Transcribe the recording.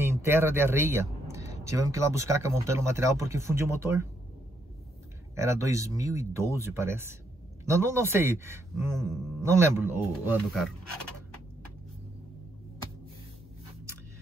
Em Terra de Areia. Tivemos que ir lá buscar montando o material porque fundiu o motor. Era 2012, parece. Não sei. Não lembro o ano do carro.